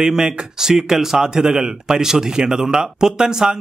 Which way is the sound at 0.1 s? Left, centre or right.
Centre.